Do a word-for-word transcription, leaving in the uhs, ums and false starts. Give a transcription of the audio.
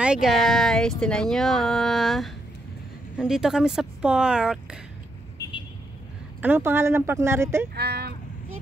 Hi guys, tinan nyo. Nandito kami sa park. Anong pangalan ng park narito? Um,